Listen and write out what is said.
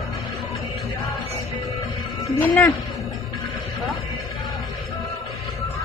Sige na.